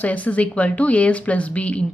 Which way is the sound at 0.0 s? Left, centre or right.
Left.